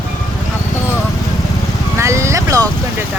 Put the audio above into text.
അപ്പോൾ നല്ല ബ്ലോക്ക് ഉണ്ട് കേട്ടോ.